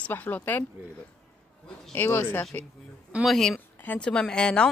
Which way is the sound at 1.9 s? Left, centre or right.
Left.